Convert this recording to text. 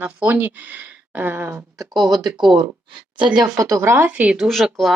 На фоні такого декору. Це для фотографії дуже класно.